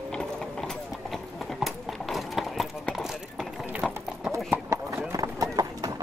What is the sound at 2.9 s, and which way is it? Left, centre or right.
Horse, centre.